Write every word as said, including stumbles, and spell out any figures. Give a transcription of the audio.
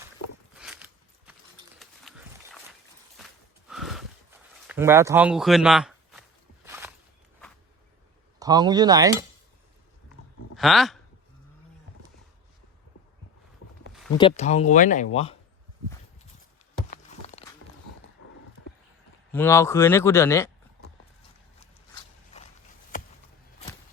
มึงไปเอาทองกูคืนมา ทองกูอยู่ไหน ฮะ มึงเก็บทองกูไว้ไหนวะ มึงเอาคืนให้กูเดี๋ยวนี้